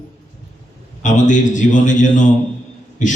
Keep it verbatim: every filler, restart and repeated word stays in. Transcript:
আমাদের জীবনে যেন।